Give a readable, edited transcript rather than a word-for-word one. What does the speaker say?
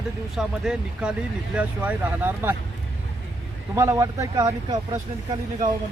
दिवसामध्ये निकाली निघल्याशिवाय राहणार नाही. तुम्हाला वाटतंय का हा प्रश्न निकाली निघावा म्हणून?